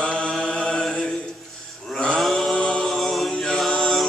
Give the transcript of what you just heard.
Round yon.